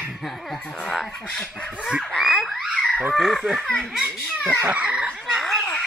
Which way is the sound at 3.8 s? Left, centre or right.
Right.